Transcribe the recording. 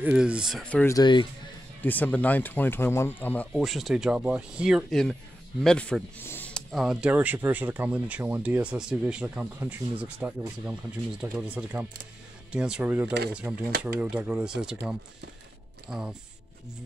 It is Thursday, December 9th, 2021. I'm at Ocean State Job Lot here in Medford. DerekShapiroShow.com, Lena Channel 1, DSSTVNation.com, CountryMusic.com, CountryMusic.com, DanceRadio.com, DanceRadio.go.com.